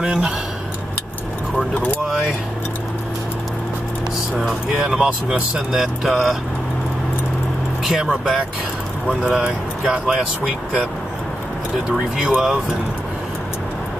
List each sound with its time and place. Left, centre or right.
0.0 s speech: centre
4.4 s speech: centre
8.0 s speech: centre
11.9 s speech: centre